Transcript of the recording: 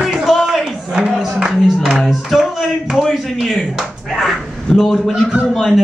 His lies. Don't listen to his lies. Don't let him poison you. Lord, when you call my name.